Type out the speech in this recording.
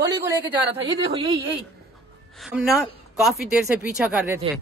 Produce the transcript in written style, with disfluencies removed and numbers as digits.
गोली को लेके जा रहा था, ये देखो यही। हम ना काफी देर से पीछा कर रहे थे।